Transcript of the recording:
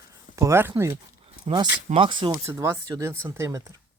Поверхнею у нас максимум це 21 см.